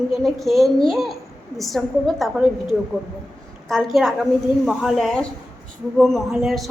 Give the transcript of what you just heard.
তিনজনে খেয়ে নিয়ে বিশ্রাম করবো, তারপরে ভিডিও করব। কালকের আগামী দিন মহালয়া, শুভ মহালয়া।